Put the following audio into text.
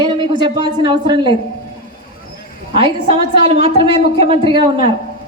నేను మీకు చెప్పాల్సిన అవసరం లేదు. 5 సంవత్సరాలు మాత్రమే ముఖ్యమంత్రిగా ఉన్నారు.